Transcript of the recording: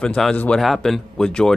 Oftentimes is what happened with Jordan.